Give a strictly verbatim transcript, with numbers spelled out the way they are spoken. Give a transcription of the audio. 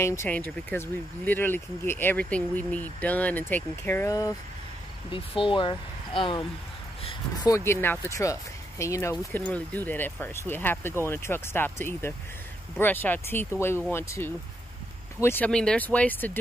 Game changer, because we literally can get everything we need done and taken care of before, um, before getting out the truck. And you know, we couldn't really do that at first. We have to go on a truck stop to either brush our teeth the way we want to, which, I mean, there's ways to do.